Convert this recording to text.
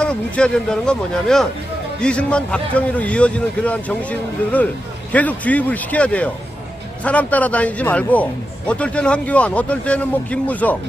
뭉쳐야 된다는 건 뭐냐면 이승만 박정희로 이어지는 그러한 정신들을 계속 주입을 시켜야 돼요. 사람 따라다니지 말고 어떨 때는 황교안, 어떨 때는 뭐 김무성.